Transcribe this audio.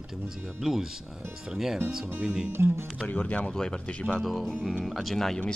Musica blues, straniera, insomma, quindi. E poi ricordiamo, tu hai partecipato a gennaio, mi